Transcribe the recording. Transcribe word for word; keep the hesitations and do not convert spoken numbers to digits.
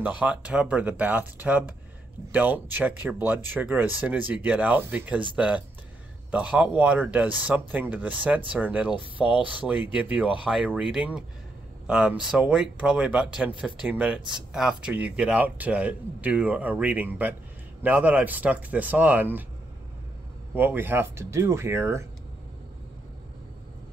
The hot tub or the bathtub, don't check your blood sugar as soon as you get out, because the the hot water does something to the sensor and it'll falsely give you a high reading. Um, so wait probably about ten fifteen minutes after you get out to do a reading. But now that I've stuck this on, what we have to do here